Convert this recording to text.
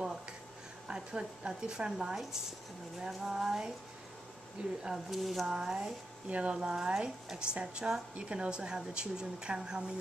Book. I put different lights, the red light, blue light, yellow light, etc. You can also have the children count how many.